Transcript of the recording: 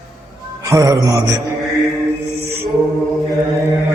Har Har Mahadev.